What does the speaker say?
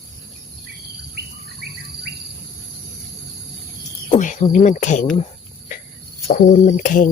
โอ้ย ตรงนี้มันแข็ง โคนมันแข็ง